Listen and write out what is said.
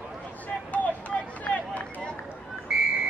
Set, boys, great set.